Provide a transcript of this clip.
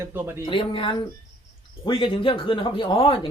ยมตัวมาดี เตรียมงาน คุยกันถึงเที่ยงคืนนะครับที่อ๋ออย่าง